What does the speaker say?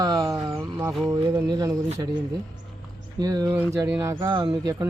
మాకు ఏదో నీళ్ళని గురించి అడిగింది. నీళ్ళ గురించి అడిగినాక మీకు ఎక్కడ.